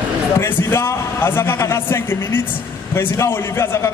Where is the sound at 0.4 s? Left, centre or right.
Left.